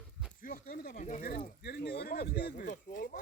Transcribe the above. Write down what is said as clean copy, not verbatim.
Su yok değil mi tabanca? Derinliği öğrenebildiniz mi? Burada su olmaz.